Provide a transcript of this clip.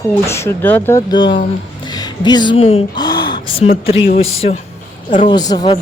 Хочу, да-да-да. Візьму. Смотри, ось розова.